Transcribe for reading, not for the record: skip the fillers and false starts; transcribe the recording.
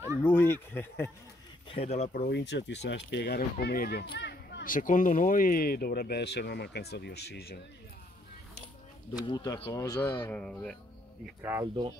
Lui che è dalla provincia ti sa spiegare un po' meglio. Secondo noi dovrebbe essere una mancanza di ossigeno. Dovuta a cosa? Beh, il caldo.